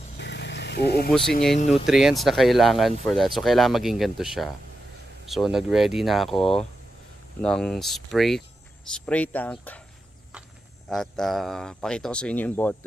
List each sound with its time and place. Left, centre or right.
0.2 s vehicle: left
1.9 s speech: centre
10.3 s insect: centre
10.9 s speech: centre